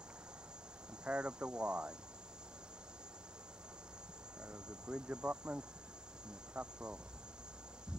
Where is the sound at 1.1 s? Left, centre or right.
Right.